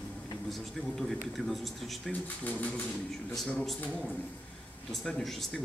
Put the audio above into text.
І ми завжди готові піти на зустріч тим, хто не розуміє, що для сфери обслуговування достатньо 6.